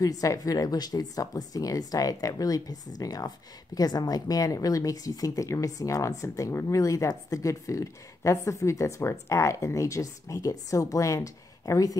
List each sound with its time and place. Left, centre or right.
0.0 s speech: left